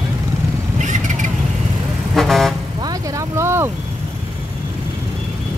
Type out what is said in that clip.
Quá trời đông luôn.